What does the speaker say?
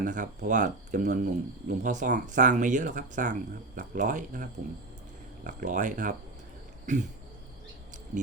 นะครับ เพราะว่าจำนวนหลวงพ่อสร้างไม่เยอะหรอกครับ สร้างนะครับหลักร้อยนะครับ ผม หลักร้อยนะครับ